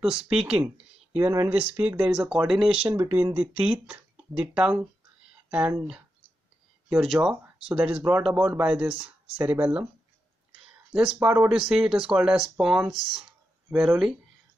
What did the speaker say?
To speaking. Even when we speak, there is a coordination between the teeth, the tongue and your jaw. So that is brought about by this cerebellum. This part what you see, it is called as pons varolii.